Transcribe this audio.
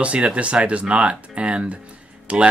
You'll see that this side does not, and the last